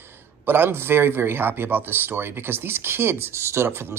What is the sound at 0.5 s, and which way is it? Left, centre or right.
Speech, right.